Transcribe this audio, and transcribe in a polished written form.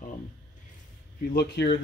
If you look here,